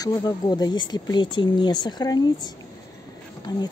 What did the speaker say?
Прошлого года, если плети не сохранить, они